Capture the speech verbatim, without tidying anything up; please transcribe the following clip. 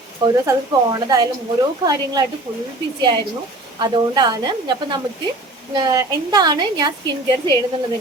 ഓരോ സ്ഥലത്ത് പോണതായാലും ഓരോ കാര്യങ്ങളായിട്ട് ഫുൾ ബിസി ആയിരുന്നു. അതുകൊണ്ടാണ്. അപ്പൊ നമുക്ക് എന്താണ് ഞാൻ സ്കിൻ കെയർ ചെയ്യണമെന്നുള്ളത്.